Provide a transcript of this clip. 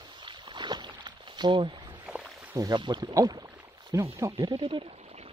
โอ้ย นี่ครับ บ่ถืก เอ้า พี่น้อง พี่น้อง เดี๋ยว เดี๋ยว เดี๋ยว เดี๋ยว